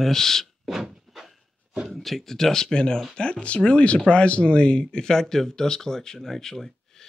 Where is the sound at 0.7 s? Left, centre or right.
Centre.